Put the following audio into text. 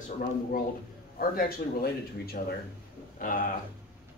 Around the world aren't actually related to each other.